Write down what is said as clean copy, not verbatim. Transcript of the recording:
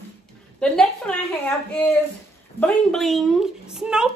The next one I have is Bling Bling Snow.